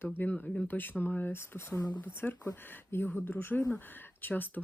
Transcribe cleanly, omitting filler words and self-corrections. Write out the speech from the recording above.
Тобто він точно має стосунок до церкви, його дружина часто.